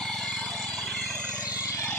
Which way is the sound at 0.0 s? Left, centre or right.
Centre.